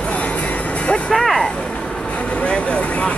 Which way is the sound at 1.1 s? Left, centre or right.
Centre.